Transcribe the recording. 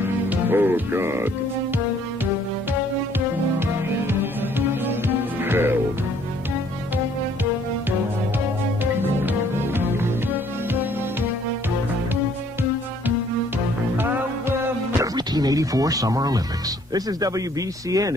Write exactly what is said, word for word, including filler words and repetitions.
Oh God. Hell. nineteen eighty-four Summer Olympics. This is W B C N.